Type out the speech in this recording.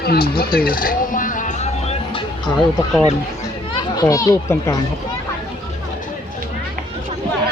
ก็คือ ขายอุปกรณ์ กรอบรูปต่างๆครับ